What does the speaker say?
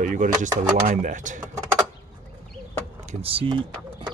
You got to just align that. You can see.